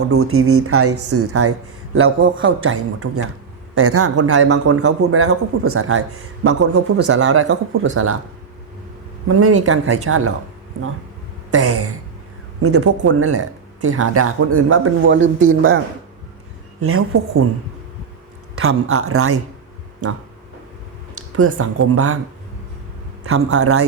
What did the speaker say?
ดูทีวีไทย สื่อไทย เราก็เข้าใจหมดทุกอย่าง แต่ถ้าคนไทยบางคนเขาพูดไม่ได้ เขาก็พูดภาษาไทย บางคนเขาพูดภาษาลาวได้ เขาก็พูดภาษาลาว มันไม่มีการขายชาติหรอกเนาะ แต่มีแต่พวกคุณนั่นแหละ ที่หาด่าคนอื่นว่าเป็นวัวลืมตีนบ้าง แล้วพวกคุณทำอะไรเนาะ เพื่อสังคมบ้าง ทำอะไร